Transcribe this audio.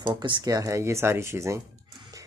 Focus क्या है, ये सारी चीज़ें।